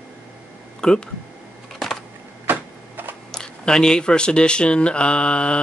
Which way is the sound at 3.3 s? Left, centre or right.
Centre.